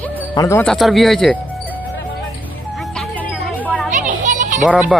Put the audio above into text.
মানে তোমার চাচার বিয়ে হয়েছে? বড় আব্বা।